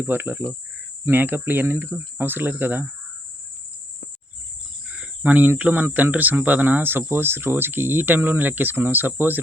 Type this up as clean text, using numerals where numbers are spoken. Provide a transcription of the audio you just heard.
పార్లర్లు, మేకప్లు ఇవన్నీ ఎందుకు? అవసరం లేదు కదా. మన ఇంట్లో మన తండ్రి సంపాదన సపోజ్ రోజుకి ఈ టైంలోనే లెక్కేసుకుందాం. సపోజ్.